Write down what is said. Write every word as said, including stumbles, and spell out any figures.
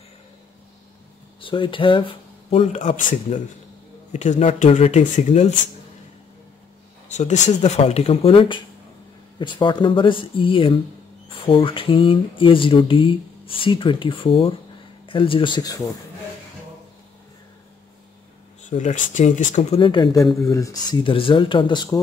So it have pulled up signal. It is not generating signals. So this is the faulty component. Its part number is E M fourteen A zero D C twenty-four L zero six four. So let's change this component and then we will see the result on the scope.